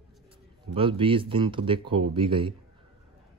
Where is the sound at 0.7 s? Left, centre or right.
Centre.